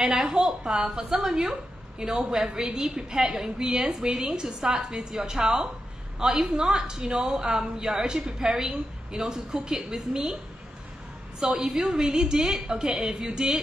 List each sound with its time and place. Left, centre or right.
0.0 s a woman's voice: centre